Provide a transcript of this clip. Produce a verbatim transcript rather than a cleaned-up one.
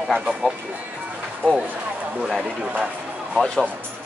การประคบอยู่ โอ้ ดูแลได้ดีมาก ขอชม